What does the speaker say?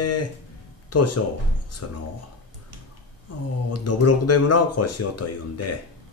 当初そのどぶろくで村おこしようというんで。